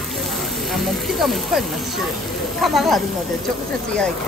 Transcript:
あ、もうピザもいっぱいあります。種類。窯があるので直接焼いて。